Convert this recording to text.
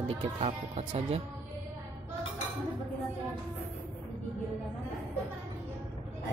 Sedikit alpukat saja.